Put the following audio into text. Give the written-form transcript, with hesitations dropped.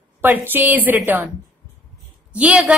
Purchase return. ये अगर